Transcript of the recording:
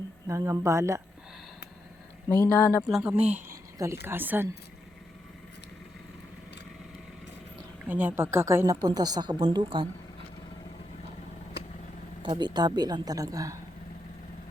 Nangangambala. May hinahanap lang kami, kalikasan. Ganyan, pagka kayo napunta sa kabundukan, tabi-tabi lang talaga.